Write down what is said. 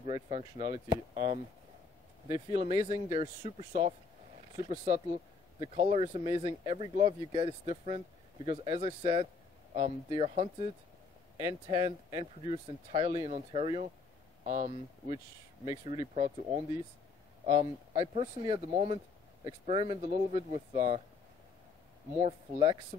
Great functionality. They feel amazing. They're super soft, super subtle. The color is amazing. Every glove you get is different because, as I said, they are hunted and tanned and produced entirely in Ontario, which makes me really proud to own these. I personally at the moment experiment a little bit with more flexible.